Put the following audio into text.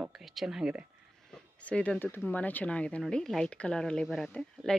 Okay, ಚೆನ್ನಾಗಿದೆ. So ಇದಂತೂ ತುಂಬಾ ಚೆನ್ನಾಗಿದೆ ನೋಡಿ. ಲೈಟ್ ಕಲರಲ್ಲಿ ಬರುತ್ತೆ. ಲೈಟ್.